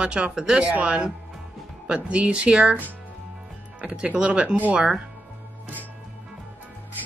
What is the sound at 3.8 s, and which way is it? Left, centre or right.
Speech, right.